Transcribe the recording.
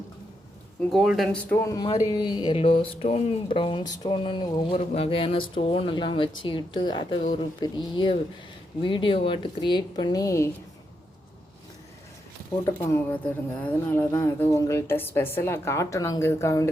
Golden stone மாதிரி yellow stone, brown ஸ்டோனுன்னு ஒவ்வொரு வகையான ஸ்டோன் எல்லாம் வச்சுக்கிட்டு அதை ஒரு பெரிய வீடியோவாட்டு க்ரியேட் பண்ணி போட்டிருப்பாங்க பார்த்துடுங்க. அதனால தான் அது உங்கள்கிட்ட ஸ்பெஷலாக காட்டணுங்கிறதுக்காக வேண்டி.